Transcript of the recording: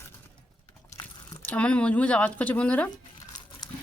কেমন মুচমুচ আওয়াজ করছে বন্ধুরা।